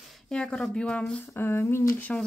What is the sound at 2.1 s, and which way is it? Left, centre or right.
Speech, centre.